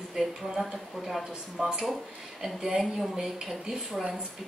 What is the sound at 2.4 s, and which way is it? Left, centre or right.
A woman's voice, centre.